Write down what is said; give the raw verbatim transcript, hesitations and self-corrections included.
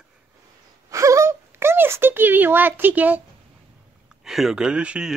Come here, Sticky, if you want to get. Yeah, she.